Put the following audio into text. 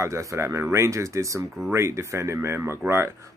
Apologize for that, man. Rangers did some great defending, man.